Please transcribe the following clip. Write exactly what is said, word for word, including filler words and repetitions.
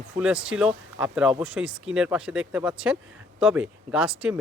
ফুল এসছিল, আপনারা অবশ্যই স্ক্রিনের পাশে দেখতে পাচ্ছেন। তবে গাছটি।